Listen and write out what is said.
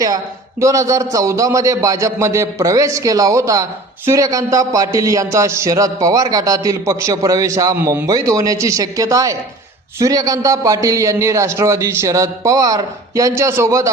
2014मध्ये भाजपमध्ये प्रवेश केला होता. सूर्यकांता पाटील यांचा शरद पवार गटातील पक्षप्रवेश हा मुंबईत होण्याची शक्यता आहे. सूर्यकांता पाटील यांनी राष्ट्रवादी शरद पवार यांच्यासोबत.